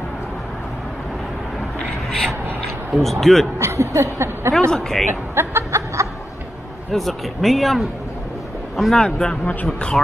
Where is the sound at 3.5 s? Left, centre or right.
Right.